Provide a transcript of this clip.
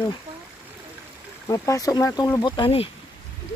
Mapasok man itong lubot ani.